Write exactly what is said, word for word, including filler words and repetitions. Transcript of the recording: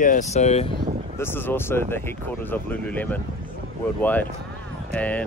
Yeah, so this is also the headquarters of Lululemon worldwide, and